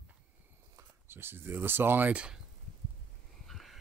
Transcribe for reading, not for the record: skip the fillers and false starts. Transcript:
So this is the other side.